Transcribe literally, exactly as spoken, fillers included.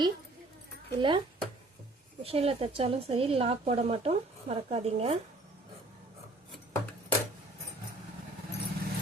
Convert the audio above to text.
இல்லை மிஷினில் தைச்சாலும் சரி, லாக் போட மட்டும் மறக்காதீங்க.